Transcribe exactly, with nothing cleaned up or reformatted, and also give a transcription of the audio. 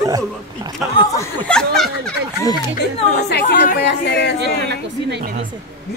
No, o sea, que le puede hacer eso. Entra a la cocina y me dice.